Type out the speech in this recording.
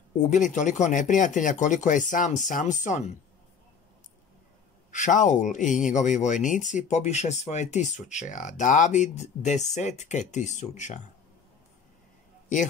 Ubili toliko neprijatelja koliko je sam Samson. Šaul i njegovi vojnici pobiše svoje tisuće, a David desetke tisuća.